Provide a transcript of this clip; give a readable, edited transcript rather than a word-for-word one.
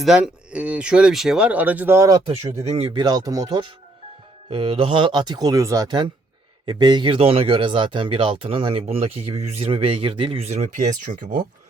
Sizden şöyle bir şey var. Aracı daha rahat taşıyor dediğim gibi 1.6 motor. Daha atik oluyor zaten. Beygir de ona göre zaten 1.6'nın. Hani bundaki gibi 120 beygir değil, 120 PS çünkü bu.